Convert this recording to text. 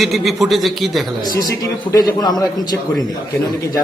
CCTV ফুটেজে কি দেখলেন? সিসিটিভি ফুটেজ এখন আমরা এখন চেক করিনি, কেন নাকি।